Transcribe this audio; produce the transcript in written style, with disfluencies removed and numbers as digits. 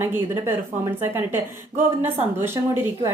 ഗീതുവിന്റെ performance ഒക്കെ കണ്ടിട്ട് ഗോവിന്ദനെ സന്തോഷം കൊണ്ടിരിക്കുക.